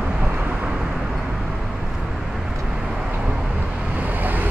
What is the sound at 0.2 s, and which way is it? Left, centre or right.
Vehicle, right.